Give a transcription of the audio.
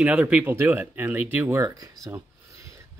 Other people do it, and they do work. So.